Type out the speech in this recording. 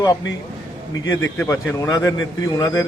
আপনি নিজে দেখতে পাচ্ছেন, ওনাদের নেত্রী, ওনাদের।